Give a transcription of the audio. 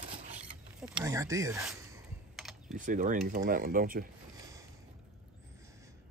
I think I did. You see the rings on that one, don't you?